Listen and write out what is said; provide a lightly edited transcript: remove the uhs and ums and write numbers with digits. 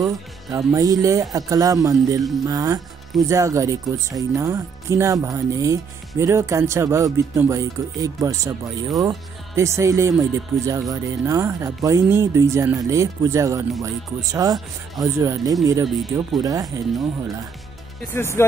र मैले अकला मन्दिरमा पूजा गरेको छैन, किनभने मेरो कान्छा बाउ बित्नु भएको 1 वर्ष भयो, त्यसैले मैले पूजा गरेन र बहिनी दुईजनाले पूजा गर्नुभएको छ। हजुरहरूले मेरो भिडियो पुरा हेर्नुहोला। विशेष।